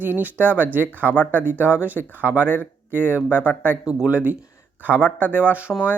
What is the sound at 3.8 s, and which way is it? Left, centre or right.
Speech, centre.